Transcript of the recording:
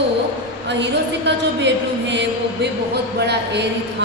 तो हिरोशी का जो बेडरूम है वो भी बहुत बड़ा एरी था।